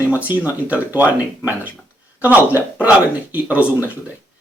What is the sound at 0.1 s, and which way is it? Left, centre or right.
Speech, right.